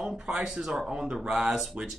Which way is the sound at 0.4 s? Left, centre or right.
Centre.